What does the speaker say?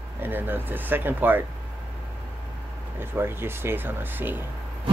And then the second part is where he just stays on a C.